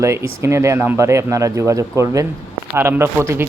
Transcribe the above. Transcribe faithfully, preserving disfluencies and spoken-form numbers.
স্ক্রিনে দেওয়া নাম্বারে আপনারা যোগাযোগ করবেন। আর আমরা প্রতি।